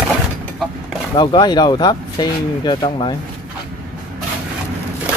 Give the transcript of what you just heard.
Đâu có gì đâu thấp, xây cho trong lại.